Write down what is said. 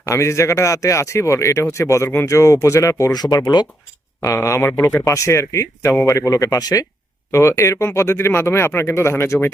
আমি যে জায়গাটাতে আছি এটা হচ্ছে বদরগঞ্জ উপজেলার পৌরসভার ব্লক, আমার ব্লকের পাশে আর কি, জামুবাড়ি ব্লকের পাশে। তো এরকম পদ্ধতির মাধ্যমে আপনারা কিন্তু ধানের জমিতে